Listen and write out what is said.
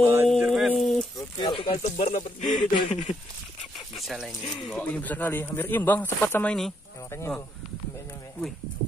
Anjir, men. Satu kali tebar dapat gini, coy. Bisa lah ini. Ini besar kali, hampir imbang sepat sama ini. Ya, makanya itu. Wih.